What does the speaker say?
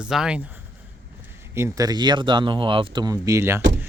Дизайн, інтер'єр даного автомобіля.